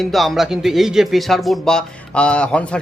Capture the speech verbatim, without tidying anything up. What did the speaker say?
কিন্তু আমরা কিন্তু এই যে প্রেসার বোর্ড বা হর্ন।